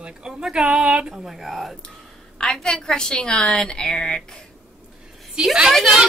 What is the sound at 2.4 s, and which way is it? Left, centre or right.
A woman's voice, centre.